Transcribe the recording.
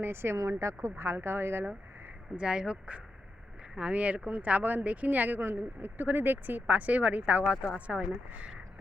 এসে মনটা খুব হালকা হয়ে গেল। যাই হোক, আমি এরকম চা বাগান দেখিনি আগে কোনোদিন, একটুখানি দেখছি, পাশেই বাড়ি, তাও অত আসা হয় না।